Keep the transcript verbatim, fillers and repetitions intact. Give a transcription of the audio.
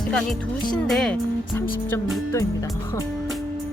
시간이 두 시인데 삼십 점 육 도입니다.